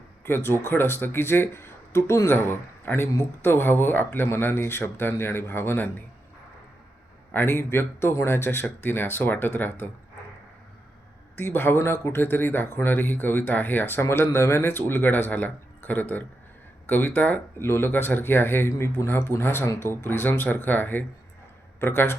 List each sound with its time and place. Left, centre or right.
0.3 s speech: left
7.3 s speech: left
11.3 s speech: left